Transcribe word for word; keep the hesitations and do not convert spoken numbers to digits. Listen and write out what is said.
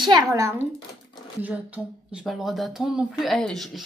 J'attends. J'ai pas le droit d'attendre non plus. Eh, je,